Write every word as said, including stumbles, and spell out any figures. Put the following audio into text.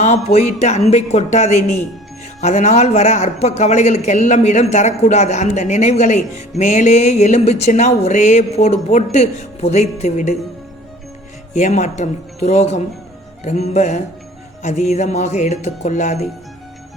போயிட்டு அன்பை கொட்டாதே நீ. அதனால் வர அற்ப கவலைகளுக்கெல்லாம் இடம் தரக்கூடாது. அந்த நினைவுகளை மேலே எலும்புச்சுன்னா ஒரே போடு போட்டு புதைத்து விடு. ஏமாற்றம், துரோகம் ரொம்ப அதீதமாக எடுத்துக்கொள்ளாதே.